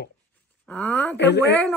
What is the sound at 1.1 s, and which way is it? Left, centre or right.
Speech, left.